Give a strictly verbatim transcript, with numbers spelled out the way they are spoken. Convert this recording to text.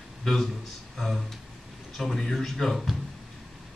business uh, so many years ago.